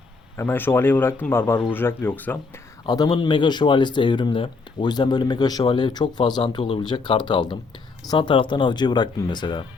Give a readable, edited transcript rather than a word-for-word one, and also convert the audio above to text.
Hemen şövalyeyi bıraktım, barbar vuracaktı yoksa. Adamın mega şövalyesi de evrimli. O yüzden böyle mega şövalyeye çok fazla anti olabilecek kart aldım. Sağ taraftan avcıyı bıraktım mesela.